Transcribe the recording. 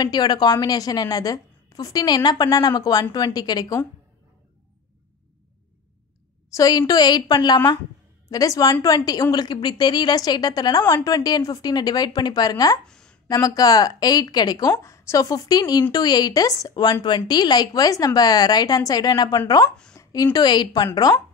டுவெண்ட்டியோட combination என்னது? 15 என்ன பண்ணால் நமக்கு 120 கிடைக்கும்? ஸோ இன்டூ 8 பண்ணலாமா? That is 120. உங்களுக்கு இப்படி தெரியல, ஸ்ட்ரைட்டாக தெரியலனா 120 அண்ட் 15 டிவைட் பண்ணி பாருங்கள், நமக்கு 8 கிடைக்கும். So 15 into 8 is 120. Likewise நம்ம ரைட் ஹேண்ட் சைடும் என்ன பண்ணுறோம்? இன்டூ 8 பண்ணுறோம்.